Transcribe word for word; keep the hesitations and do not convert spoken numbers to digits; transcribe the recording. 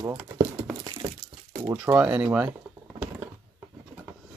But we'll try it anyway.